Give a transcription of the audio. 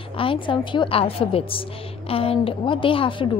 and some few alphabets. And what they have to do